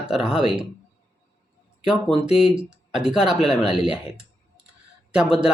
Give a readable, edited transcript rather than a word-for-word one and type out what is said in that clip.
राहावे किंवा कोणते अधिकार आपल्याला मिळालेले आहेत त्याबद्दल.